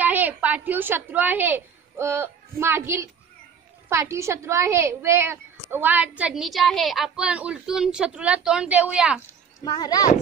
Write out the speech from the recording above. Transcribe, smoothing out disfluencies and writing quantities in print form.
आहे, पाठीव शत्रू आहे, मागील पाठीव शत्रू आहे, वाट चढणीची आहे. आपण उलटून शत्रूला तोंड देऊया. महाराज.